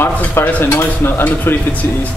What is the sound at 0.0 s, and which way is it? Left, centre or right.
Speech, left.